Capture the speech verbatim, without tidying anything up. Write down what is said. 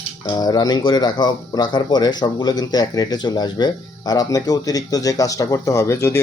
Running করে রাখা রাখার পরে সবগুলো কিন্তু এক রেটে চলে আসবে। আর আপনাকে অতিরিক্ত যে কাজটা করতে হবে, যদি